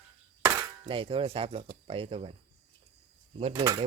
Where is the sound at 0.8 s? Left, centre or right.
Right.